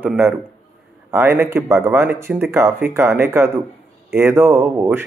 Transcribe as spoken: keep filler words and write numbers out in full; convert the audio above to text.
తున్నారు. ఆయనకి భగవాన్ ఇచ్చింది కాఫీ కానేకాదు, ఏదో.